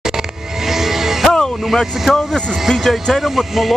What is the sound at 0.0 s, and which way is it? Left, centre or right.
Music, centre.